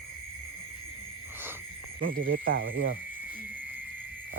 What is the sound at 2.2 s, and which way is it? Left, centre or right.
Speech, right.